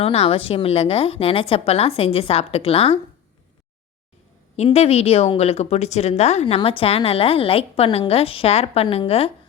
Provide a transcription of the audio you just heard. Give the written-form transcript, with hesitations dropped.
அவசியம் இல்லைங்க. நினச்சப்பெல்லாம் செஞ்சு சாப்பிட்டுக்கலாம். இந்த வீடியோ உங்களுக்கு பிடிச்சிருந்தா நம்ம சேனலை லைக் பண்ணுங்கள், ஷேர் பண்ணுங்கள்.